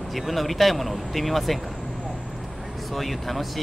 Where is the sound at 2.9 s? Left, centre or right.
Centre.